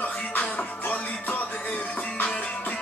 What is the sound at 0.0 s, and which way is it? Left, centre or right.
Music, left.